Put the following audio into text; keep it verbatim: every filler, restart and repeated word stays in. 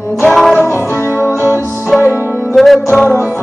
And I don't feel the same. They're gonna.